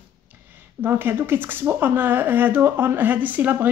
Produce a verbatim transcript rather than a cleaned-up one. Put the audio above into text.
Donc هادو كيتكتبوا en هادو en هادي c'est.